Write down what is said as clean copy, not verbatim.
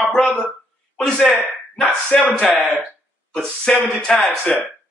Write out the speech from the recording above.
My brother? Well, he said, not 7 times, but 70 times 7.